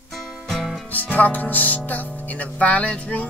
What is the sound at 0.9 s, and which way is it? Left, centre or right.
Music, left.